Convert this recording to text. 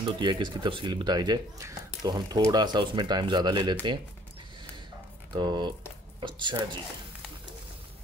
होती है कि इसकी तफसील बताई जाए, तो हम थोड़ा सा उसमें टाइम ज़्यादा ले लेते हैं। तो अच्छा जी।